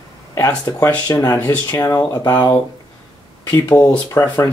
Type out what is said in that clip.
Asked a question on his channel about people's preference.